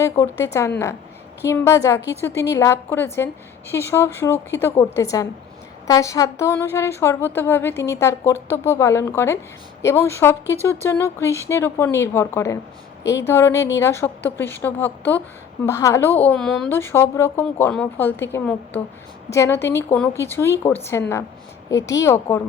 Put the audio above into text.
করতে চান না, কিংবা যা কিছু তিনি লাভ করেছেন সে সব সুরক্ষিত করতে চান। তার সাধ্য অনুসারে সর্বতোভাবে তিনি তার কর্তব্য পালন করেন এবং সব কিছুর জন্য কৃষ্ণের উপর নির্ভর করেন। এই ধরনের নিরাসক্ত কৃষ্ণ ভক্ত ভালো ও মন্দ সব রকম কর্মফল থেকে মুক্ত, যেন তিনি কোনো কিছুই করছেন না। এটিই অকর্ম।